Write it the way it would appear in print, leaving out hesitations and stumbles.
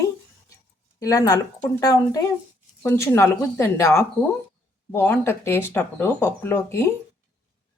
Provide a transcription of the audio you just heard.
ఇలా నలుపుకుంటూ ఉంటే కొంచెం నలుగుద్దండి ఆకు, బాగుంటుంది టేస్ట్ అప్పుడు పప్పులోకి.